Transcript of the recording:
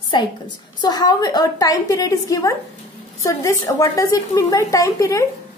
cycles. So how a time period is given? So this, what does it mean by time period?